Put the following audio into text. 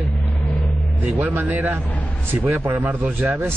De igual manera, si voy a programar dos llaves,